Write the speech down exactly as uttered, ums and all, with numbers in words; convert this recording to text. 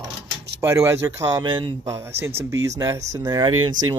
Spider webs are common. Uh, I've seen some bees nests in there. I've even seen